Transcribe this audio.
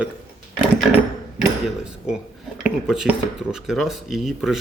Так, делайся. О, ну почистить трошки раз і її прижати.